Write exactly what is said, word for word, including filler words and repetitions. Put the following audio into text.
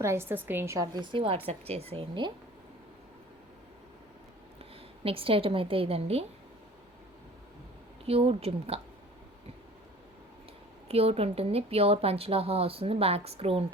ప్రైస్తో screen shot తీసి WhatsApp చేసేయండి. నెక్స్ట్ ఐటమ్ అయితే ఇదండి, క్యూట్ జుమ్కా. క్యూట్ ఉంటుంది, ప్యూర్ పంచలోహ వస్తుంది, బ్యాక్ స్క్రూ ఉంటుంది.